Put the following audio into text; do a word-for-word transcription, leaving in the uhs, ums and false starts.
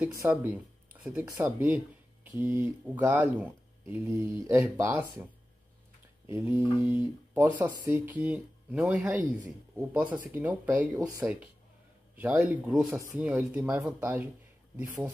Tem que saber. Você tem que saber que o galho, ele herbáceo, ele possa ser que não enraize, ou possa ser que não pegue ou seque. Já ele grosso assim, ó, ele tem mais vantagem de funcionar.